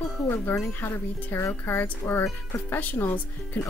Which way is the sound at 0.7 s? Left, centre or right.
Left.